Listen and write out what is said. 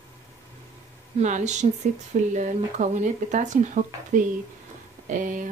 معلش نسيت في المكونات بتاعتي نحط.